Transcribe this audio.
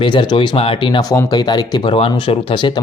2024માં આરટીઈના form કઈ તારીખથી ભરવાનું શરૂ થશે?